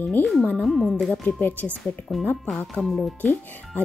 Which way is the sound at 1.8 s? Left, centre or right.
Centre.